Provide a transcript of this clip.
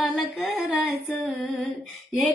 करायचं.